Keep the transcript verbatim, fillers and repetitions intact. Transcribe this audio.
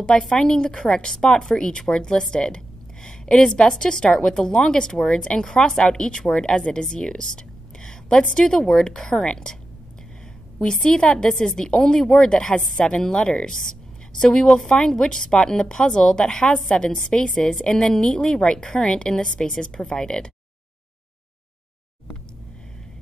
By finding the correct spot for each word listed. It is best to start with the longest words and cross out each word as it is used. Let's do the word current. We see that this is the only word that has seven letters. So we will find which spot in the puzzle that has seven spaces and then neatly write current in the spaces provided.